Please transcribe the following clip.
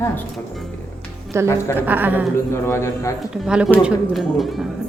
হ্যাঁ, সকালবেলা পেয়ে যাবেন। তাহলে কাঁচ কাটা, হ্যাঁ। বলুন, দরওয়াজার কাজ, একটা ভালো করে ছবিগুলো। পুরোটা। হ্যাঁ।